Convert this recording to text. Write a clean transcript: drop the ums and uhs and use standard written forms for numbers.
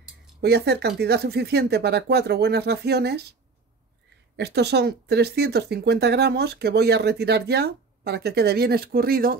Voy a hacer cantidad suficiente para 4 buenas raciones. Estos son 350 gramos que voy a retirar ya para que quede bien escurrido.